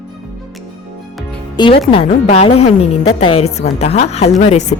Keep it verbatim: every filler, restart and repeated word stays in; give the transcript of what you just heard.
ಇವತ್ತು ನಾನು ಬಾಳೆಹಣ್ಣಿನಿಂದ ತಯಾರಿಸುವಂತಹ ಹಲ್ವಾ ರೆಸಿಪಿ.